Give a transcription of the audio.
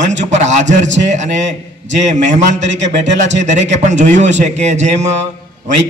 મંચ ઉપર હાજર છે અને જે મહેમાન તરીકે બેઠેલા છે દરેકે પણ જોયું હશે કે જેમ.